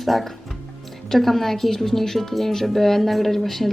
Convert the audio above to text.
Tak, czekam na jakiś luźniejszy tydzień, żeby nagrać właśnie.